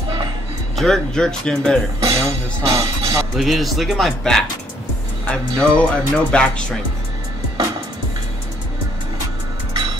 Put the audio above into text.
Jerk's getting better, you know? It's not. Look at my back. I have no back strength.